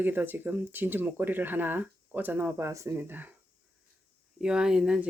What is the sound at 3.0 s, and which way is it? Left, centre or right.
Speech, right.